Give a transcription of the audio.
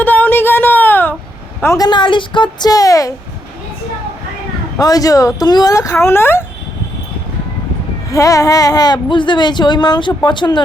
দাওনি কেন? আমাকে নালিশ করছে। ওই যে তুমি বলো খাও না। হ্যাঁ হ্যাঁ হ্যাঁ, বুঝতে পেরেছি, ওই মাংস পছন্দ।